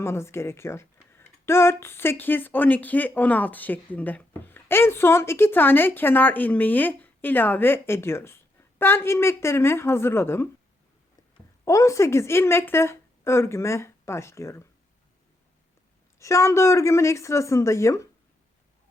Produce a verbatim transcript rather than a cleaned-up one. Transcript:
Gerekiyor. dört, sekiz, on iki, on altı şeklinde. En son iki tane kenar ilmeği ilave ediyoruz. Ben ilmeklerimi hazırladım. on sekiz ilmekle örgüme başlıyorum. Şu anda örgümün ilk sırasındayım.